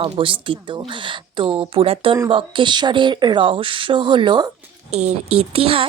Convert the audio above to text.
অবস্থিত। তো পুরাতন বক্রেশ্বরের রহস্য হলো এর ইতিহাস।